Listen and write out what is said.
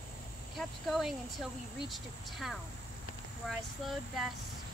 Kept going until we reached a town where I slowed Bess.